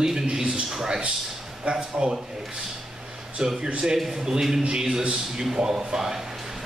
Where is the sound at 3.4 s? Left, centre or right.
Right.